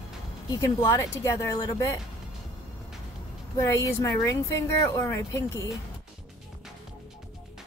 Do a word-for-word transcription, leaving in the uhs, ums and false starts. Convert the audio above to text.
You can blot it together a little bit, but I use my ring finger or my pinky.